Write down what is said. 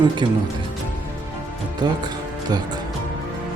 Кімнати. Отак, так.